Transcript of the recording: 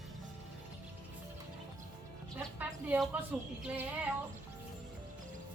แป๊บแป๊บเดียวก็สุกอีกแล้ว